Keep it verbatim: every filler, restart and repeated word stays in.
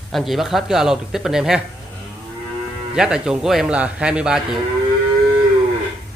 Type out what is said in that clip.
Anh chị bắt hết cứ alo trực tiếp anh em ha. Giá tại chuồng của em là hai mươi ba triệu.